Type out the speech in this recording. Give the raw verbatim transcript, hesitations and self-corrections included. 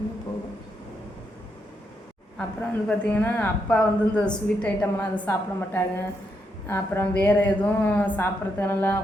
போதும். அப்புறம் வந்து பார்த்திங்கன்னா அப்பா வந்து இந்த ஸ்வீட் ஐட்டம்லாம் எதுவும் சாப்பிட மாட்டாங்க. அப்புறம் வேறு எதுவும் சாப்பிட்றதுக்கு நல்லா.